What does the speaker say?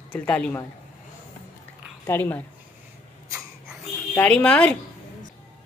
चल ताली मार, ताली मार, ताली मार।